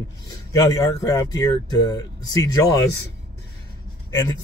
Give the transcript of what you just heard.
Got the Artcraft here to see Jaws, and